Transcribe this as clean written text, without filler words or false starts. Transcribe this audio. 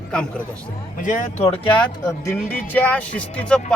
काम करत असतो. म्हणजे थोडक्यात दिंडीच्या शिस्तीचं.